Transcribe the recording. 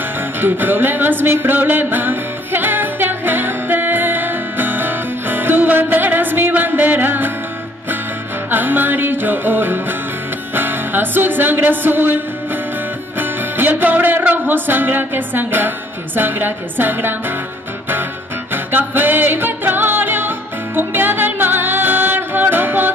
Tu problema es mi problema, gente a gente. Tu bandera es mi bandera, amarillo oro, azul sangre azul. Y el pobre rojo sangra, que sangra, que sangra, que sangra. Café y petróleo, cumbia del mar, joropo.